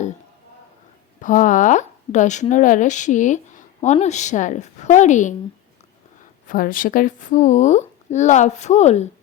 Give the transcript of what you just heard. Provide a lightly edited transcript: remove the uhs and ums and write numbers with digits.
ফ ডশূন্য রসি অনুস্বার ফড়িং। ফরসকার ফু ল ফুল।